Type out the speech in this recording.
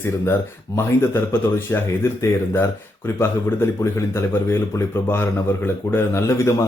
இருந்தார். மஹிந்த தரப்பை தொடர்ச்சியாக எதிர்த்தே இருந்தார். குறிப்பாக விடுதலை புலிகளின் தலைவர் வேலுப்புள்ளி பிரபாகரன் அவர்களை கூட நல்ல விதமாக